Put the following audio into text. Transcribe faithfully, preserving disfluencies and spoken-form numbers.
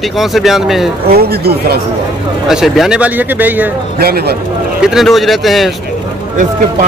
कौन से ब्यान में है? वो भी दूसरा सुआ। अच्छा, ब्याने वाली है कि ब्याई है? ब्याने वाली। कितने रोज रहते हैं इसके?